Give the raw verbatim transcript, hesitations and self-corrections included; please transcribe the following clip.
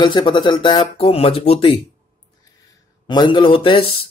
से पता चलता है आपको मजबूती। मंगल होते हैं।